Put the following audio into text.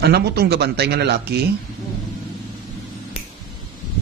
Ana mo tong gabantay nga lalaki?